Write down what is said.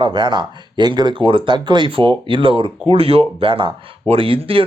வேணாம். எங்களுக்கு ஒரு தக் லைஃபோ இல்லை ஒரு கூலியோ வேணாம். ஒரு இந்தியன்.